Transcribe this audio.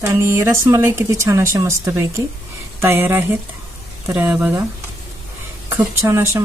आणि रसमलाई किती छान असे मस्तपैकी तयार आहेत. तर बघा, खूप छान अशा.